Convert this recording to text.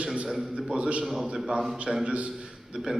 And the position of the band changes depending.